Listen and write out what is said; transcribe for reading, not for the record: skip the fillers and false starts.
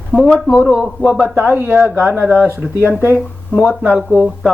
33, ಒಬ್ಬ ತಾಯಿಯ ಗಾನದ ಶ್ರುತಿಯಂತೆ. 34.